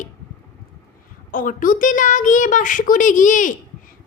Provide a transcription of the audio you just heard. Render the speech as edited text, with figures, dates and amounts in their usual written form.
অটোতে না গিয়ে বাসে করে গিয়ে।